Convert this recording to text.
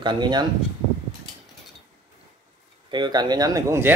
Cành cái nhánh, cây cành cái nhánh này của con Z.